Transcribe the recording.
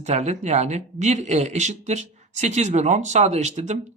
Sterlin yani 1E eşittir 8 bölü 10, sadeleştirdim.